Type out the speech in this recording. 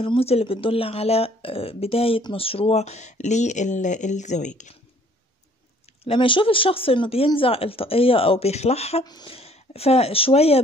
الرموز اللي بتدل على بداية مشروع للزواج. لما يشوف الشخص انه بينزع الطاقية أو بيخلعها فشوية.